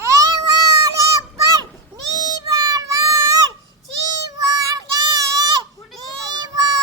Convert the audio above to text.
A for apple, B for ball, C for cat, D for.